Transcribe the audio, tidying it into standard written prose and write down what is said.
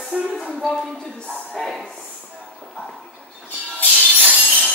As soon as we walk into the space.